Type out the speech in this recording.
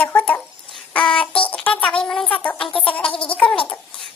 होतं, ते एकटाच जावई म्हणून जातो आणि ते सगळं काही विधी करून येतो.